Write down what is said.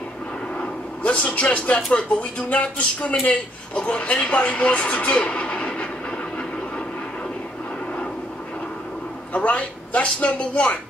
Let's address that first, but we do not discriminate on what anybody wants to do. All right? That's number one.